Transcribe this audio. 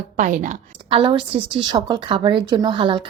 পাই না। আল্লাহর সৃষ্টি সকল খাবারের জন্য হালাল।